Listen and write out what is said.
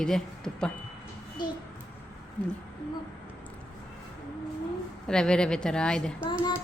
ಇದೆ ತುಪ್ಪ. ರವೆ ರವೆ ಥರ ಇದೆ.